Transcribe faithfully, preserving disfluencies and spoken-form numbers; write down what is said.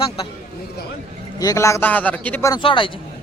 सांगता? एक लाख दहा हजार. कितीपर्यंत सोडायचे?